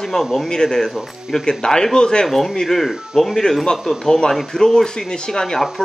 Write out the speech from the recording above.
하지만 원밀에 대해서 이렇게 날것의 원밀의 음악도 더 많이 들어볼 수 있는 시간이 앞으로.